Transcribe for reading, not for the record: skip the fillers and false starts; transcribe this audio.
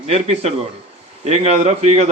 నేర్పిస్తాడు వాడు. ఏం కాదురా, ఫ్రీగా.